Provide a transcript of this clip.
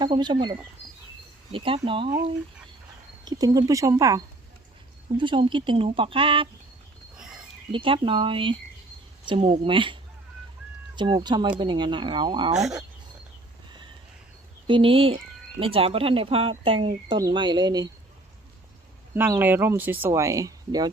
ครับคุณผู้ชมหมดดีครับน้อย คิดถึงคุณผู้ชมเปล่า คุณผู้ชมคิดถึงหนูเปล่าครับ ดีครับหน่อย จมูกไหม จมูกทำไมเป็นอย่างนั้นนะเอา ปีนี้แม่จ๋าพระท่านได้พาแต่งต้นใหม่เลยนี่ นั่งในร่มสวยๆเดี๋ยว